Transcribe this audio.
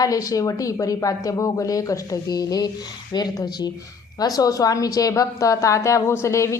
शेवटी परिपात्य भोगले कष्ट गेले व्यर्थची. असो स्वामीचे भक्त तात्या भोसले.